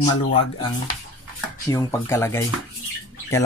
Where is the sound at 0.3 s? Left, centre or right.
Centre.